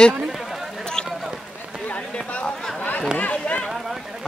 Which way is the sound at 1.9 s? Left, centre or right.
Left.